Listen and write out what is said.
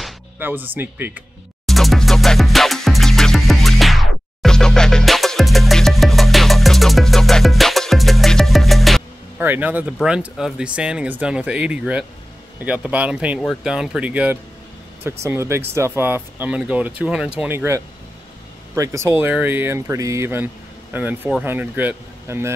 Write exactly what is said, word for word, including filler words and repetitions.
That was a sneak peek. All right, now that the brunt of the sanding is done with the eighty grit, I got the bottom paint work down pretty good. Took some of the big stuff off. I'm gonna go to two hundred twenty grit, break this whole area in pretty even, and then four hundred grit, and then